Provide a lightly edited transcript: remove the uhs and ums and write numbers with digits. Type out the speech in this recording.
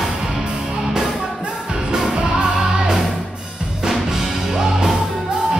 I feel my temperature rise. I want it all.